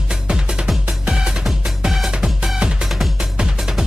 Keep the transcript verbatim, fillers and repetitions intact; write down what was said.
(no speech)